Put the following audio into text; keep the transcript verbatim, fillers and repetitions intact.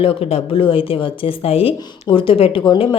డబ్బులు అయితే వచ్చేస్తాయి, గుర్తుపెట్టుకోండి.